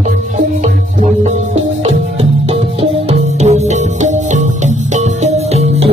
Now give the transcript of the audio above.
(no speech)